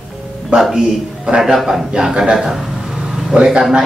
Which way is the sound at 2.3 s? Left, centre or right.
Centre.